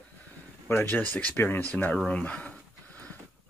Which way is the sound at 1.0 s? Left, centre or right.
Centre.